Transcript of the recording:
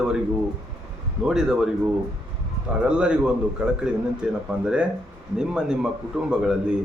ನೋಡಿದವರಿಗೂ ತಾವೆಲ್ಲರಿಗೂ ಒಂದು ಕಳಕಳಿ ವಿನಂತಿ ಏನಪ್ಪ ಅಂದರೆ, ನಿಮ್ಮ ನಿಮ್ಮ ಕುಟುಂಬಗಳಲ್ಲಿ.